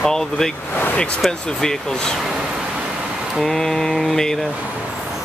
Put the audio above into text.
All the big expensive vehicles. Mira.